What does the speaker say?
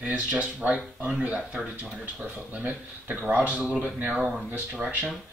It is just right under that 3,200 square foot limit. The garage is a little bit narrower in this direction.